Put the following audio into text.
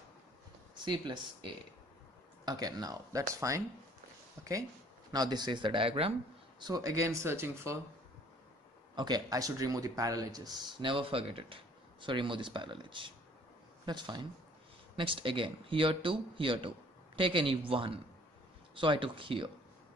C plus A. Okay, now that's fine. Okay, now this is the diagram. So again searching for, okay, I should remove the parallel edges, never forget it. So remove this parallel edge, that's fine. Next again, here 2, here 2, take any one. So I took here.